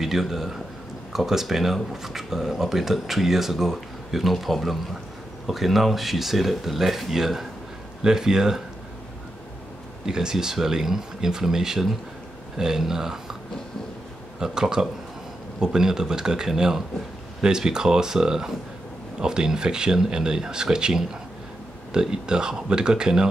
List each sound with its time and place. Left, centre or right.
0.0 s speech: centre
10.0 s speech: centre
14.4 s speech: centre